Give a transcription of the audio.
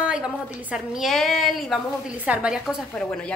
Y vamos a utilizar miel y vamos a utilizar varias cosas, pero bueno, ya.